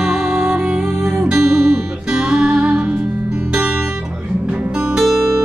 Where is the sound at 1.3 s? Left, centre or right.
Right.